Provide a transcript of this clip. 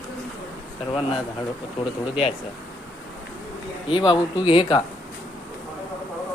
सर्वांना हळू थोडं थोडं द्यायचं. ये बाबू, तू घे का.